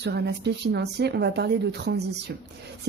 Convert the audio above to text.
Sur un aspect financier, on va parler de transition.